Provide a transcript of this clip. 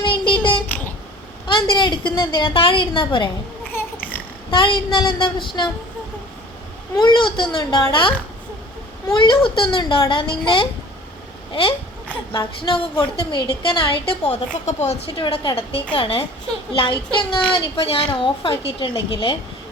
വേണ്ടിയിട്ട്. അതെന്തിനാ എടുക്കുന്നത്? എന്തിനാ? താഴെ ഇരുന്നാ പോരെ? താഴെ ഇരുന്നാൽ എന്താ പ്രശ്നം? മുള്ളു കുത്തുന്നുണ്ടോടാ? മുള്ളു കുത്തുന്നുണ്ടോടാ നിന്നെ? ഭക്ഷണമൊക്കെ കൊടുത്ത് മിടുക്കനായിട്ട് പുതപ്പൊക്കെ പുതച്ചിട്ട് ഇവിടെ കിടത്തിക്കാണ്. ലൈറ്റ് എങ്ങാനിപ്പോൾ ഞാൻ ഓഫാക്കിയിട്ടുണ്ടെങ്കിൽ.